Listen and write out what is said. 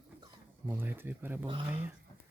В молитві перебуває.